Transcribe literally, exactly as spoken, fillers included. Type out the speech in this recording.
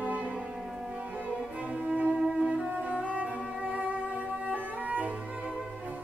(no speech)